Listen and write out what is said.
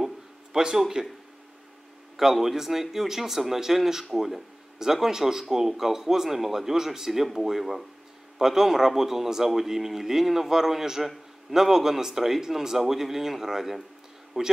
В поселке Колодезный и учился в начальной школе. Закончил школу колхозной молодежи в селе Боево. Потом работал на заводе имени Ленина в Воронеже, на вагоностроительном заводе в Ленинграде.